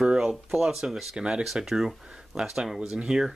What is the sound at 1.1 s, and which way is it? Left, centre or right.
Speech, right.